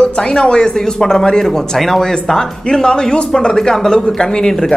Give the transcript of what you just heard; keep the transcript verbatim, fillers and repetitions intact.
China OS use பண்ற மாதிரி இருக்கும். சைனா ஓஎஸ் தான் இருந்தாலும் யூஸ் பண்றதுக்கு அந்த அளவுக்கு கன்வீனியன்ட் இருக்காது.